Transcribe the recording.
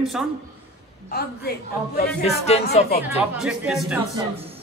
On Object. Distance of object. Object distance.